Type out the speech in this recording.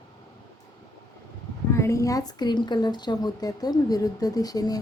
आणि याच क्रीम कलरच्या मोत्यातून विरुद्ध दिशेने.